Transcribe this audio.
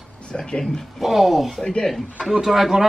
Is that a game? Oh. Is that a game? No diagon.